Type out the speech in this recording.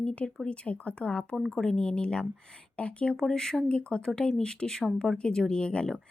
মিনিটের পরিচয় কত আপন করে নিয়ে নিলাম, একে অপরের সঙ্গে কতটাই মিষ্টি সম্পর্কে জড়িয়ে গেল।